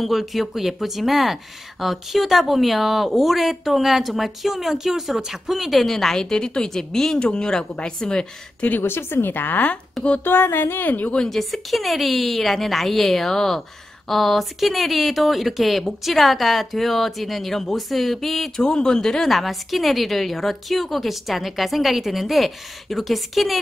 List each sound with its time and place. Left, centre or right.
0.0 s a woman's voice: centre
8.6 s a woman's voice: left
11.2 s speech: centre
18.6 s speech: centre